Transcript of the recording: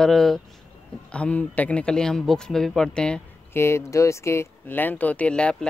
हम टेक्निकली हम बुक्स में भी पढ़ते हैं कि जो इसकी लेंथ होती है, लैप।